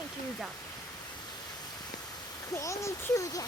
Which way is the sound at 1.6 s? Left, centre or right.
Left.